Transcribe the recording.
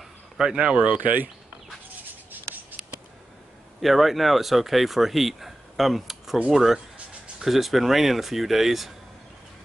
Right now we're okay. Yeah, right now it's okay for heat, for water, because it's been raining a few days.